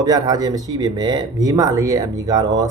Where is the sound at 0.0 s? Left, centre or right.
Centre.